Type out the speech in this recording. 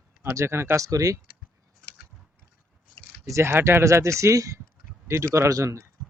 আর যেখানে কাজ করি, এই যে হাঁটে হাঁটে যাইতেছি ডিউটি করার জন্য।